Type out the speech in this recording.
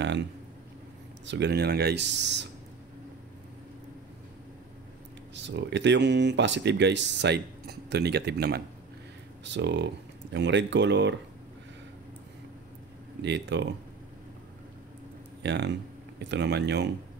Yan. So, ganun yan lang guys. So, ito yung positive guys side, ito negative naman. So, yung red color dito. Yan. Ito naman yung